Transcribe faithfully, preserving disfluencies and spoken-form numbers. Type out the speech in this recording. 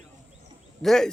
జై.